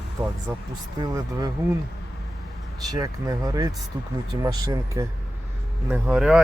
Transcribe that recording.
Так, запустили двигун. Чек не горить, стукнуті машинки не горять.